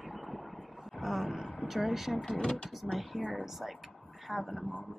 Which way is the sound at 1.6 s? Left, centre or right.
Centre.